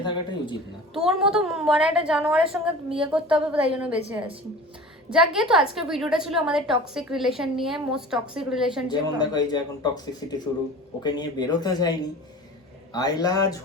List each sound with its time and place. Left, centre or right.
0.0 s a sound: centre
0.9 s a woman's voice: centre
8.9 s speech: centre